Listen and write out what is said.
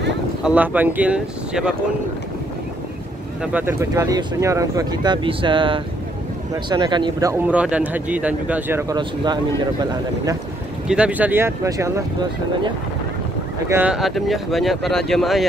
Allah panggil siapapun tanpa terkecuali, khususnya orang tua kita bisa melaksanakan ibadah umroh dan haji dan juga ziarah ke Rasulullah. Amin ya rabbal alamin. Nah, kita bisa lihat, Masya Allah, suasananya agak adem ya, banyak para jemaah.